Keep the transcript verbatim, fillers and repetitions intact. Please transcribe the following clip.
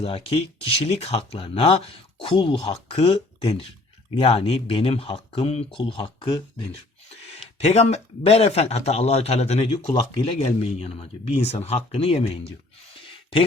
Ki kişilik haklarına kul hakkı denir. Yani benim hakkım kul hakkı denir. Peygamber Efendi, hatta Allahü Teala da ne diyor? Kul hakkıyla gelmeyin yanıma diyor. Bir insanın hakkını yemeyin diyor.